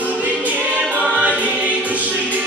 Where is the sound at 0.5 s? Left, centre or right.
Right.